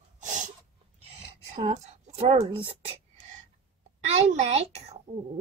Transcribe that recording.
So first, I make.